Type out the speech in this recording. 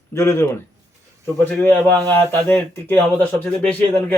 জলীয় দ্রবণে। সুপারস্যাচুরেটেড এবং তাদের ক্রিয়া ক্ষমতা সবচেয়ে বেশি।